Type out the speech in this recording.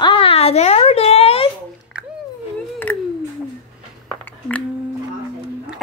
Ah, there it is.